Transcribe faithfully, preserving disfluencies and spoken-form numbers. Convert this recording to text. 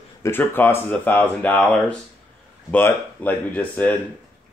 The trip cost is a thousand dollars, but like we just said,